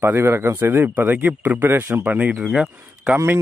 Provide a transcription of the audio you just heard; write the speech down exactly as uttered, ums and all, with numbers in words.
பதிவிறக்கம் செய்து இப்போதைக்கு ப்ரிப்பரேஷன் பண்ணிக்கிட்டு இருங்க. கம்மிங்.